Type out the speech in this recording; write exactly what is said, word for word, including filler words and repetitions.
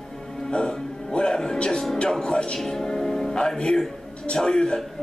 Uh, whatever, just don't question it. I'm here to tell you that.